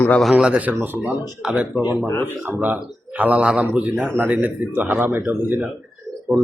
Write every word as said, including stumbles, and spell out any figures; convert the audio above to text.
আমরা বাংলাদেশের মুসলমান, আবেগপ্রবণ মানুষ, আমরা হালাল হারাম বুঝি না, নারী নেতৃত্ব হারাম এটা বুঝি না। কোন।